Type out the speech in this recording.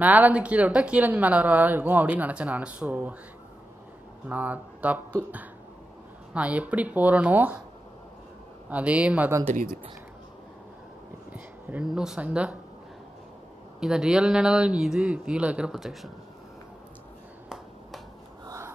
மேலேருந்து கீழே விட்டால் கீழேருந்து மேலே வர இருக்கும் அப்படின்னு நினச்சேன் நான். ஸோ நான் தப்பு, நான் எப்படி போகிறேனோ அதே மாதிரி தான் தெரியுது. ரெண்டும் சேர்ந்தா இதை ரியல் நிழல், இது கீழே இருக்கிற ப்ரொஜெக்ஷன்.